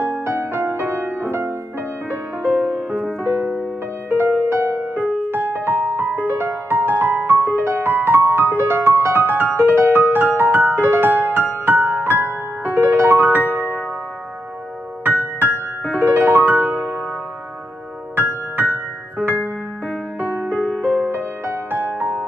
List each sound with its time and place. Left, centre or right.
0.0 s music: right
2.4 s music: right
4.1 s music: right
5.3 s music: right
7.6 s music: right
9.5 s music: right
16.0 s music: right
18.1 s music: right
20.5 s music: centre
21.1 s music: right